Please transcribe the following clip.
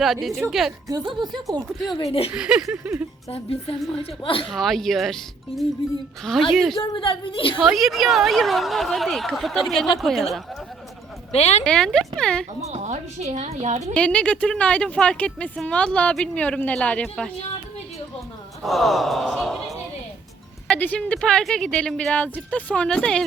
Anneciğim gel. Gaza basıyor, korkutuyor beni. Ben bilsem mi acaba? Hayır. Bileyim bileyim. Hayır. Annem görmeden bileyim. Hayır ya, hayır, olmaz, hadi. Kapatalım, yerine Hadi kapat bakalım. koyalım. Beğen. Beğendin mi? Ama ağır bir şey ha. Yardım et. Yerine götürün, Aydın fark etmesin. Vallahi bilmiyorum neler yapar. Yardım ediyor bana. Teşekkür ederim. Hadi şimdi parka gidelim birazcık da sonra da eve.